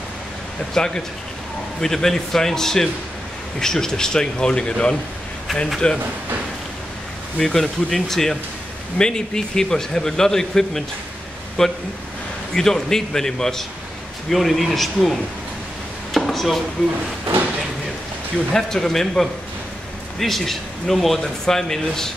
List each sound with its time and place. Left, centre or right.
0.7 s speech: centre
7.3 s a man's voice: centre
16.1 s a sound: centre
18.5 s speech: centre